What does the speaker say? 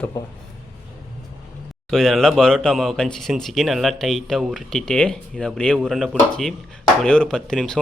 So இதை நல்லா பரோட்டா மாவு கன்சிஸ்டன்சிக்கு நல்லா டைட்டாக உருட்டிட்டு இதை அப்படியே உருண்டை பிடிச்சி அப்படியே ஒரு 10 நிமிஷம்.